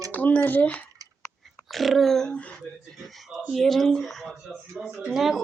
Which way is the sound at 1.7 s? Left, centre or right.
Centre.